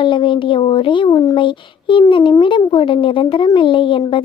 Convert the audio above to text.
வேண்டிய ஒரே உண்மை, இந்த நிமிடம் கூட நிரந்தரம் இல்லை என்பது.